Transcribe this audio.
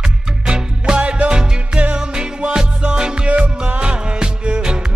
Why don't you tell me what's on your mind, girl?